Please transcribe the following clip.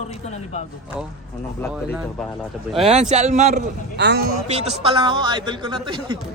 Rito na ni Bago. Oh. Unang vlog ko dito, bahala ka sa buhay. Ayan, si Almar. Ang pitos pa lang ako, idol ko na to eh.